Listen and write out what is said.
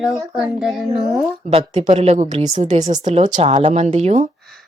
కొందరును, భక్తిపరులగు Greece దేశస్థులో చాలా మందియు.